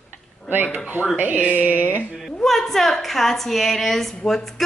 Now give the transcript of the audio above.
Like a quarter hey. What's up, Cartiators? What's